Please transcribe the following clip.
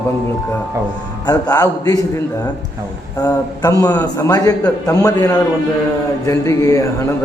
ಬಂದ ಬಳಿಕ ಅದಕ್ಕೆ ಆ ಉದ್ದೇಶದಿಂದ ತಮ್ಮ ಸಮಾಜಕ್ಕೆ ತಮ್ಮದೇನಾದರೂ ಒಂದು ಜನರಿಗೆ ಹಣದ.